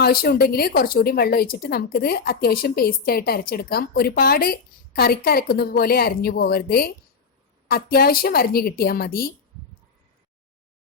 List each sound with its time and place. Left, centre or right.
0.0 s speech: left